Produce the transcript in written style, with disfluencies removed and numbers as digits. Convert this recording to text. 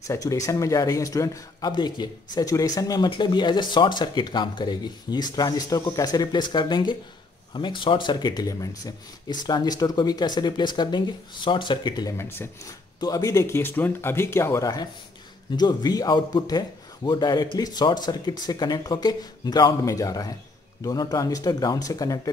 Saturation में जा रही है स्टूडेंट। अब देखिए सैचुरेशन में मतलब ये as a short circuit काम करेगी। ये इस ट्रांजिस्टर को कैसे रिप्लेस कर देंगे हम, एक short circuit element से। इस ट्रांजिस्टर को भी कैसे रिप्लेस कर देंगे, short circuit element से। तो अभी देखिए स्टूडेंट, अभी क्या हो रहा है, जो V output है वो directly short circuit से कनेक्ट होके ग्राउंड में जा रहा है। दोनों ट्रांजिस्टर ग्राउंड से कनेक्टेड।